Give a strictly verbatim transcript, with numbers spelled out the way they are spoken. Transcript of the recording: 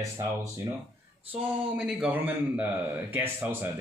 Guest house, you know, so many government uh, guest house are.